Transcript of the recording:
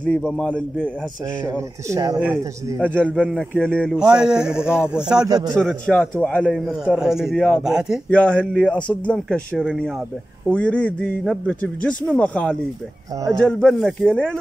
تجليبه مال البيت هسه الشعر. الشعر مال تجليب. أجل بنك يا ليل وساكن بغابه، سالفة صرت شات وعلي مفتر الذيابه، يا هلي اصد له مكشر نيابة، ويريد ينبت بجسمه مخاليبه. أجل بنك يا ليل.